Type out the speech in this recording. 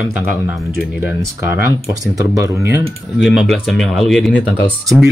Tanggal 6 Juni, dan sekarang posting terbarunya 15 jam yang lalu ya, ini tanggal 9